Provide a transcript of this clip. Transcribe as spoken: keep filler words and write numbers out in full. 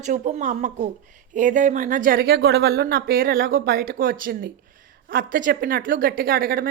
చూపు మా అమ్మకు. ఏదేమైనా జరిగే గొడవల్లో నా పేరు ఎలాగో బయటకు వచ్చింది. అత్త చెప్పినట్లు గట్టిగా అడగడమే.